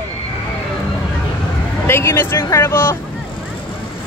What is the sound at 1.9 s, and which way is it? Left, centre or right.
Speech, left.